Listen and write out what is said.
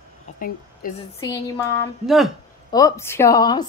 I think, is it seeing you, Mom? No. Oops, y'all. I'm